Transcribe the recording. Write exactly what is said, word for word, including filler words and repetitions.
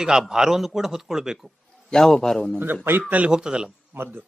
ಈಗ ಆ ಭಾರವನ್ನು ಕೂಡ ಹೊತ್ಕೊಳ್ಬೇಕು. ಯಾವ ಭಾರವನ್ನು? ಅಂದ್ರೆ ಪೈಪ್ ನಲ್ಲಿ ಹೋಗ್ತದಲ್ಲ ಮದ್ದು.